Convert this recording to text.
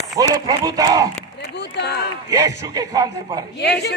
बोलो प्रभुता, प्रभुता यीशु के कंधे पर। यीशु।